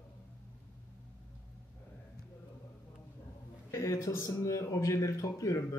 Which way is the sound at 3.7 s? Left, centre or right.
Left.